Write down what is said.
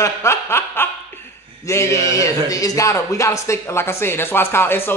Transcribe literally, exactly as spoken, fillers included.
Yeah, yeah, yeah. It's gotta, we gotta stick, like I said, that's why it's called S O.